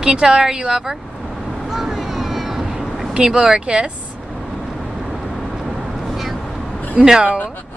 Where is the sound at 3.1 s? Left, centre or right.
Centre.